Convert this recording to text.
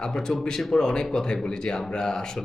আমরা ২৪-এর পরে অনেক কথাই বলি যে আমরা আসলে।